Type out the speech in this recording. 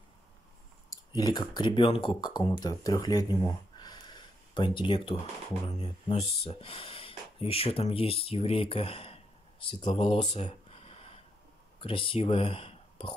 Или как к ребенку какому-то трехлетнему по интеллекту уровню относится. Еще там есть еврейка, светловолосая, красивая.